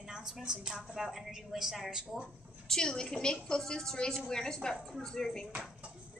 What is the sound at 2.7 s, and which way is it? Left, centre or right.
A woman's voice, centre.